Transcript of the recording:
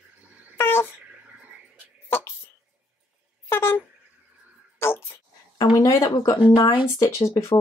5, 6, 7, 8. And we know that we've got 9 stitches before